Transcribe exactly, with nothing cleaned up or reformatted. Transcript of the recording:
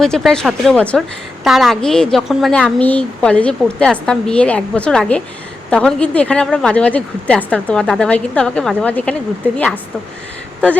হয়েছে প্রায় সতেরো বছর। তার আগে যখন মানে আমি কলেজে পড়তে আসতাম বিয়ের এক বছর আগে, তখন কিন্তু এখানে আমরা মাঝে মাঝে ঘুরতে আসতাম। তোমার দাদাভাই কিন্তু আমাকে মাঝে মাঝে এখানে ঘুরতে নিয়ে আসতো। তো।